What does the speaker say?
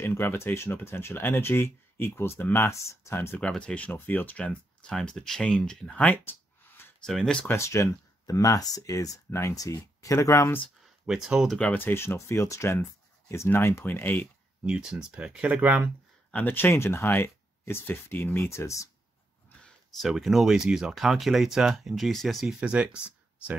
In gravitational potential energy equals the mass times the gravitational field strength times the change in height. So in this question, the mass is 90 kilograms. We're told the gravitational field strength is 9.8 newtons per kilogram, and the change in height is 15 meters. So we can always use our calculator in GCSE physics. So